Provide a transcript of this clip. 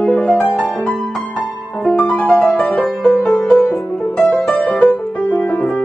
(no speech)